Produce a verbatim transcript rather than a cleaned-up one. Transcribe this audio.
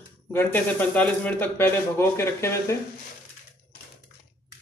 घंटे से पैंतालीस मिनट तक पहले भगो के रखे हुए थे।